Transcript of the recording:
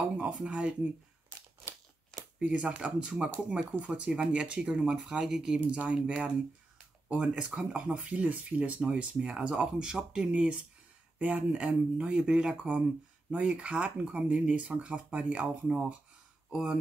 Augen offen halten. Wie gesagt, ab und zu mal gucken bei QVC, wann die Artikelnummern freigegeben sein werden. Und es kommt auch noch vieles, vieles Neues mehr. Also auch im Shop demnächst werden neue Bilder kommen, neue Karten kommen demnächst von Craft Buddy auch noch. Und